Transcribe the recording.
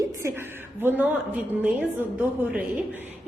Воно від низу до гори.